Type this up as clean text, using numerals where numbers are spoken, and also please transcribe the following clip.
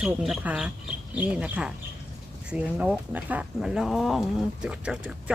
ชมนะคะ นี่นะคะ เสียงนกนะคะ มาร้องจึกจักจึก